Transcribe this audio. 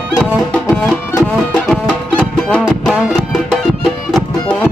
(no speech)